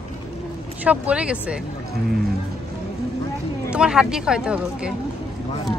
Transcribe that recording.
সব গলে গেছে। তোমার হাত দিয়ে খাওয়াইতে হবে ওকে।